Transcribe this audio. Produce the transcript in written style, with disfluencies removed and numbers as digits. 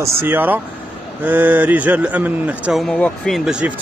السيارة. رجال الأمن حتى هما واقفين باش.